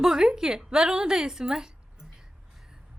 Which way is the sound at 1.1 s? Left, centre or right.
Centre.